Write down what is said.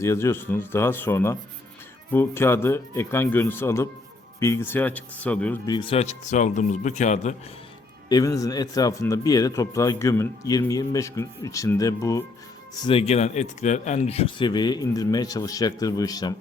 Yazıyorsunuz. Daha sonra bu kağıdı ekran görüntüsü alıp bilgisayar çıktısı alıyoruz. Bilgisayar çıktısı aldığımız bu kağıdı evinizin etrafında bir yere toprağa gömün. 20-25 gün içinde bu size gelen etkiler en düşük seviyeye indirmeye çalışacaktır bu işlem.